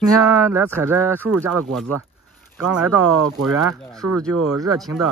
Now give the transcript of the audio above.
今天来采摘叔叔家的果子，刚来到果园，叔叔就热情的。